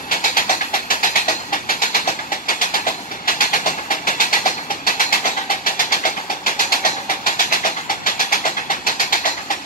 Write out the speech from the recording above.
(no speech)